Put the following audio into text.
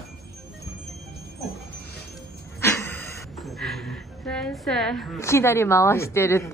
先生、いきなり回してるって。